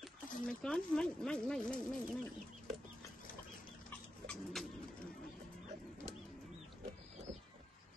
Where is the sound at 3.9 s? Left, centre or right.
Centre.